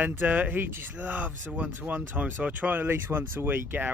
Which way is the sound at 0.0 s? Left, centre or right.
Right.